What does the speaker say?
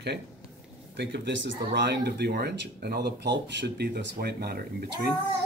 Okay, think of this as the rind of the orange, and all the pulp should be this white matter in between.